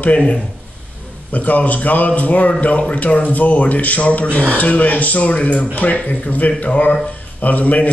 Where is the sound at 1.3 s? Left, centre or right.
Left.